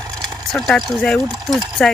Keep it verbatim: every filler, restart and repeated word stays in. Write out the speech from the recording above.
છટાતું જાય, ઉડતું જ જાય.